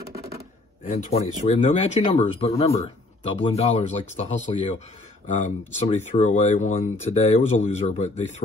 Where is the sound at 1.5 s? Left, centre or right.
Left.